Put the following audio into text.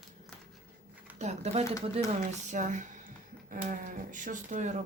Так, давайте подивимося, що з тою роботою.